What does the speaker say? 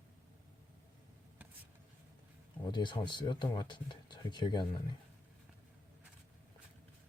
어디서 쓰였던 것 같은데 잘 기억이 안 나네요.